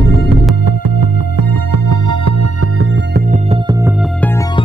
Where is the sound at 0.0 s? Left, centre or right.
Right.